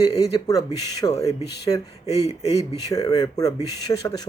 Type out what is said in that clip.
এই যে পুরো বিশ্ব, এই বিশ্বের এই বিষয়, পুরো বিশ্বের সাথে।